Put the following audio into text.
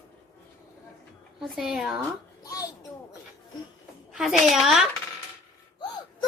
하세요. 하세요.